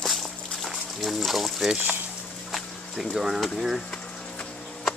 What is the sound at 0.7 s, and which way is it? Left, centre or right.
Speech, centre.